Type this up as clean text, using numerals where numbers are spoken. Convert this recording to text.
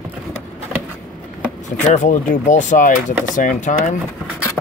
So careful to do both sides at the same time.